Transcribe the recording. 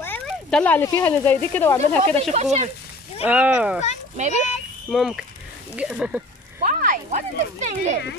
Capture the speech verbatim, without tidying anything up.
طلع اللي فيها اللي زي دي كده واعملها كده، شوف جواها. آه. Maybe. ممكن. Why? What is this thing?